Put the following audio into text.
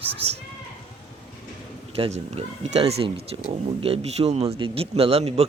Pis pis. Gel canım gel. Bir tane senin gidecek. Oğlum gel, bir şey olmaz. Gel. Gitme lan bir bak.